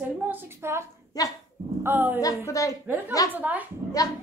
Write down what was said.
Selvmordsekspert. Ja. Og Ja, goddag. Velkommen til dig. Ja.